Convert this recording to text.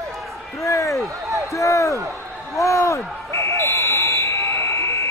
3, 2, 1.